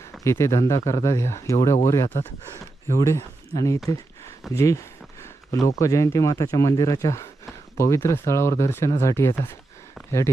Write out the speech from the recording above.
इथे धंदा करतात, ह्या एवढ्या वर येतात एवढे. आणि इथे जे लोक जयंती माताच्या मंदिराच्या पवित्र स्थळावर दर्शनासाठी येतात या.